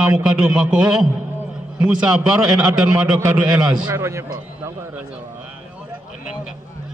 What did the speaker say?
Mo cadeau makko o Moussa Baro en addanma ɗo cadeau Elage.